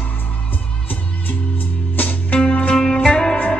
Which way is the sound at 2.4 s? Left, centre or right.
Left.